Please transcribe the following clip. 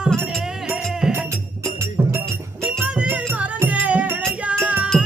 நிம்மதியை மறந்தேன் ஐயா.